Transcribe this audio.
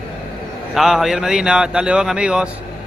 Está Javier Medina, está León, amigos.